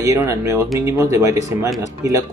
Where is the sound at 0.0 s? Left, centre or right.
Centre.